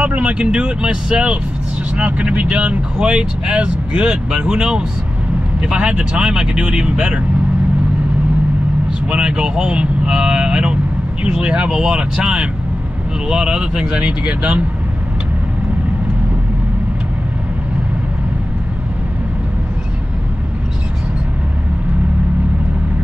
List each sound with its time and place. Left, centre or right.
0.0 s speech: right
7.0 s speech: right
9.1 s speech: centre